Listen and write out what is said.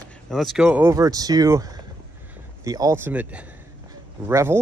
And let's go over to the ultimate Revel.